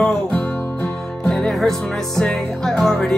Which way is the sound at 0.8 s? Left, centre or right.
Centre.